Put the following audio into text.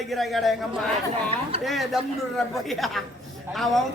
வைக்கிறாங்கடா எங்க அம்மா. ஏய் தம்முன்னு போய் அவன்.